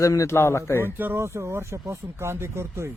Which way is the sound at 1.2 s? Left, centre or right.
Right.